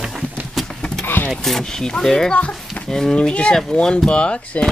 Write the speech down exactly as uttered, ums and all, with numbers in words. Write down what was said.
Packing sheet there. And we just have one box. And